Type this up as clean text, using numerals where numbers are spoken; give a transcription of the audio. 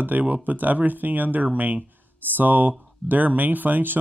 They will put everything under main. So their main function.